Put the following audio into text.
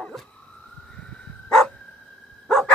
(no speech)